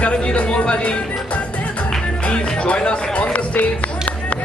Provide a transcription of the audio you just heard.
Karanjit Anmol Bhaji, please join us on the stage.